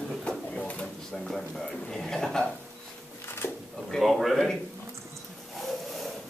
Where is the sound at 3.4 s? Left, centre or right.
Left.